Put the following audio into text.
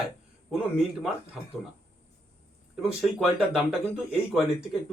কোনো mint mark থাকতো না এবং সেই কয়েনটার দামটা কিন্তু এই কয়েনের থেকে একটু।